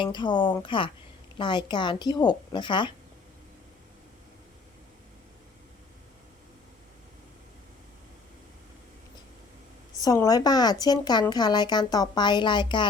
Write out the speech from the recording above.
งทองค่ะ รายการที่ 6 นะคะ 200 บาทเช่นกันค่ะ รายการต่อไปรายการ